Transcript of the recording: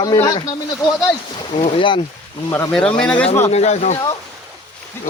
Lahat namin nakuha, guys. Oh, ayan. Marami-rami na, guys. Marami na, guys, oh.